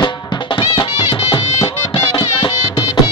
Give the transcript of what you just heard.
(no speech)